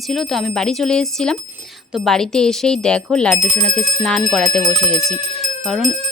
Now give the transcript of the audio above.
তো আমি বাড়ি চলে এসেছিলাম। তো বাড়িতে এসেই দেখো লাড্ডু সোনাকে স্নান করাতে বসে গেছি, কারণ।